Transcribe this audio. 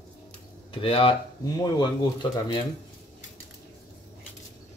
que le da muy buen gusto también.